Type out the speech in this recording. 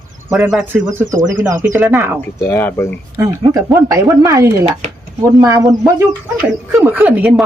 บ่ได้ว่าซื้อวัตถุโตเด้พี่น้องพิจารณาเอา พิจารณาเบิ่ง มันก็วนไปวนมาอยู่นี่ล่ะวนมาวนบ่อยู่มันเป็นคือเมื่อคืนนี่เห็นบ่